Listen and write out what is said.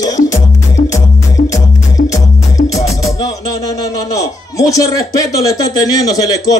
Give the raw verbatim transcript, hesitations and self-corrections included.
No, no, no, no, no, no. Mucho respeto le está teniendo, se le corta.